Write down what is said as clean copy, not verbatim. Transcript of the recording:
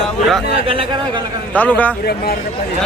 तालुका.